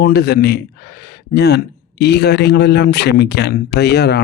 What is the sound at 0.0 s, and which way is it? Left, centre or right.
Speech, left.